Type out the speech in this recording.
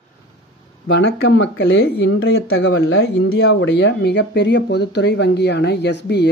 வணக்கம் மக்களே, இன்றைய தகவலில் இந்தியாவுடைய மிகப்பெரிய பொதுத்துறை வங்கியான எஸ்பிஐ.